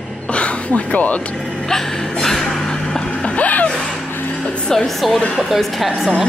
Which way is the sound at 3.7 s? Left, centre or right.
Centre.